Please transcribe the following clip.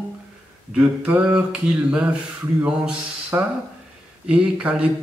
de peur qu'il m'influençât et qu'à